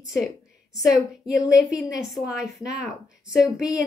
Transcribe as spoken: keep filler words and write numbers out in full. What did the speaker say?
to. So you're living this life now. So be in